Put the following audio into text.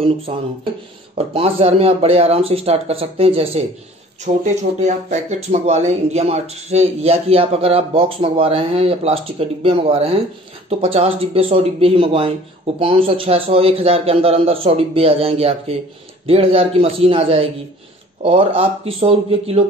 नुकसान हो। और 5,000 में आप बड़े आराम से स्टार्ट कर सकते हैं। जैसे छोटे छोटे आप पैकेट्स मंगवा लें इंडिया मार्ट से, या कि आप अगर आप बॉक्स मंगवा रहे हैं या प्लास्टिक के डिब्बे मंगवा रहे हैं तो 50 डिब्बे 100 डिब्बे ही मंगवाएं, वो 500 600 1000 के अंदर अंदर 100 डिब्बे आ जाएंगे आपके, 1500 की मशीन आ जाएगी। और आपकी 100 रुपये किलो।